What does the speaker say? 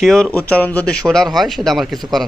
Sure উচ্চারণ যদি সোডার হয় সেটা আমার কিছু করার।